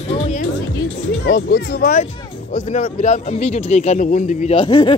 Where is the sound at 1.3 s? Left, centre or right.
Left.